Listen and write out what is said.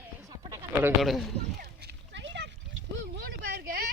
கொடுங்க கொடுங்க.